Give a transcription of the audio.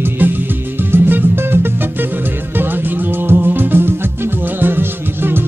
Wareer maahino ati waashido.